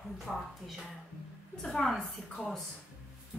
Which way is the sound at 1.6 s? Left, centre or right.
Centre.